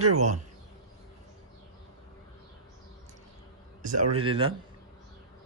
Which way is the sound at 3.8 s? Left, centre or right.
Right.